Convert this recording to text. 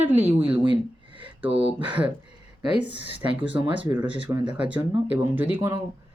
You will win. তো guys, thank you so much ভিডিওটা শেষ পর্যন্ত দেখার জন্য। এবং যদি কোনো